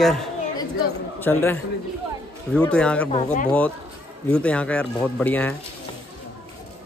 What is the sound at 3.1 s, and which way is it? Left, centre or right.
Speech, centre.